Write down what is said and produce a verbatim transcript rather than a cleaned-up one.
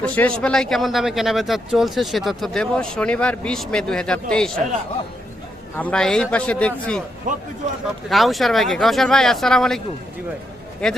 তো শেষ বেলায় কেমন দামে কেনা বেচা চলছে সে তথ্য দেব। শনিবার বিশ মে দুই হাজার তেইশ। আমরা এই পাশে দেখছি কাউসার ভাইকে। কাউসার ভাই, আসসালামু আলাইকুম। জি ভাই। এই।